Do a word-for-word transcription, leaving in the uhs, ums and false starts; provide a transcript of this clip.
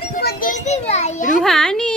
Ruhani.